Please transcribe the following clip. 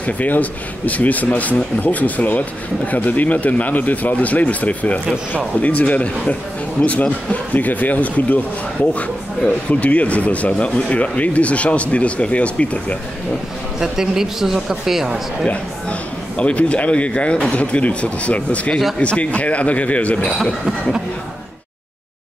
Kaffeehaus ist gewissermaßen ein hoffnungsvoller Ort. Man kann dort immer den Mann oder die Frau des Lebens treffen. Ja. Und insofern muss man die Kaffeehauskultur hoch kultivieren sozusagen. Ja. Und wegen dieser Chancen, die das Kaffeehaus bietet. Ja. Seitdem liebst du so Kaffeehaus, gell? Ja. Aber ich bin einmal gegangen und das hat genügt sozusagen. Es ging keine anderen Kaffeehäuser mehr.